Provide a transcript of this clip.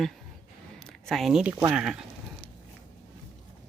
ใส่อันนี้ดีกว่า